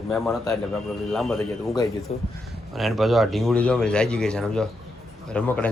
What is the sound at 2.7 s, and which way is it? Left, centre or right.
A man's voice, centre.